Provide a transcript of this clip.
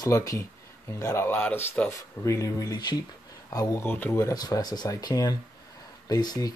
Lucky and got a lot of stuff really, really cheap. I will go through it as fast as I can. Basically,